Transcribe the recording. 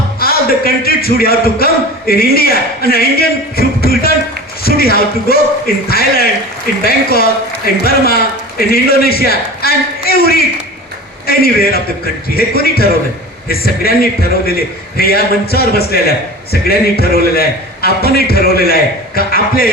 All the country should have to come in India and Indian student should have to go in Thailand, in Bangkok, in Burma, in Indonesia and anywhere of the country. हे कोणी ठरवलं? हे सगळ्यांनी ठरवलेले. हे या मंचावर बसलेल्या सगळ्यांनी ठरवलेलं आहे. आपणही ठरवलेलं आहे का आपल्या.